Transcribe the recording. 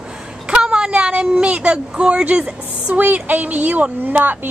Come on down and meet the gorgeous, sweet Amy. You will not be